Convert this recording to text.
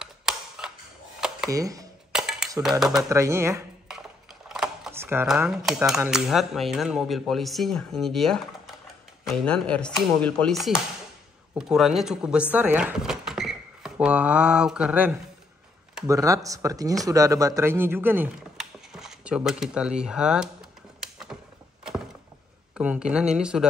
Oke, sudah ada baterainya ya. Sekarang kita akan lihat mainan mobil polisinya. Ini dia mainan RC mobil polisi. Ukurannya cukup besar ya. Wow, keren. Berat, sepertinya sudah ada baterainya juga nih. Coba kita lihat. Kemungkinan ini sudah